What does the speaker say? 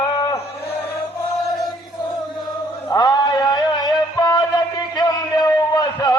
I पालकी घेऊन देव.